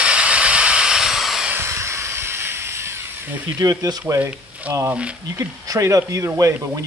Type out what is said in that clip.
And if you do it this way, you could trade up either way, but when